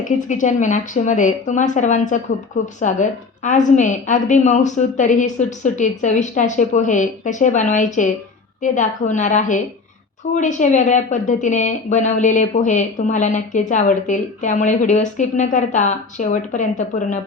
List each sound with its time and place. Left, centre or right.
0.0 s speech: left